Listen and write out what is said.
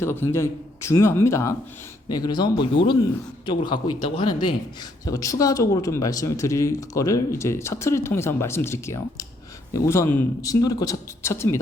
굉장히 중요합니다. 네, 그래서 뭐 요런 쪽으로 갖고 있다고 하는데 제가 추가적으로 좀 말씀을 드릴 거를 이제 차트를 통해서 한번 말씀드릴게요. 네, 우선 신도림코 차트입니다.